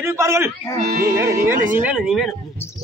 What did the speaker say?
தெரிவிப்பார்கள். நீ வேணும், நீ வேணும், நீ வேணும், நீ வேணும்.